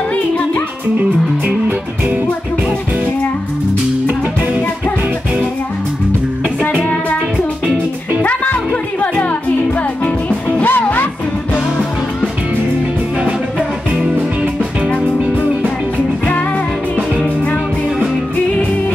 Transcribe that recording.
Lihat buatku percaya, kalau ternyata percaya. Sadar aku kini, tak mau ku dibodohi begini. Jelas namun bukan cinta yang ingin kau miliki.